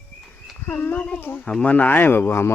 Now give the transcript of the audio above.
हम्मा कुठे? हम्मा नाही बाबू, हम्मा.